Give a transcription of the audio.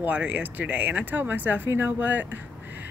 Water yesterday, and I told myself, you know what?